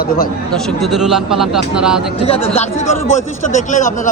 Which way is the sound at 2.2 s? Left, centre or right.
Centre.